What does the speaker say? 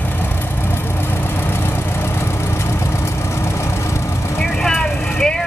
Here comes Gary.